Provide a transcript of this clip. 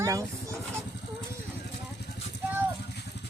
Daw.